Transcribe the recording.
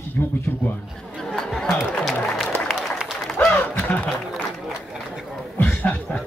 Iki gihugu cy'u Rwanda.